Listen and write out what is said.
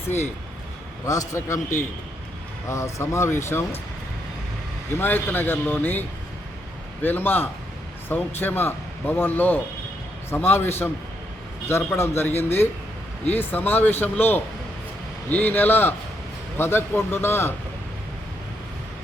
రాష్ట్ర కమిటీ సమావేశం హిమాయత్ నగర్లోని వెల్మ సంక్షేమ భవన్లో సమావేశం జరపడం జరిగింది. ఈ సమావేశంలో ఈ నెల 11న.